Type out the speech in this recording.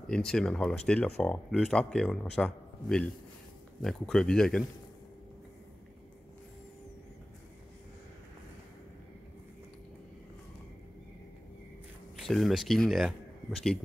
Indtil man holder stille og får løst opgaven, og så vil man kunne køre videre igen. Selve maskinen er måske ikke.